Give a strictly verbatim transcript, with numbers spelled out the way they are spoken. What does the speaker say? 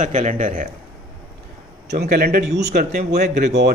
Calendar है। जो हम कैलेंडर यूज़ करते हैं वो है ग्रेगोरियन।